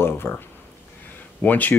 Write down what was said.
Over. Once you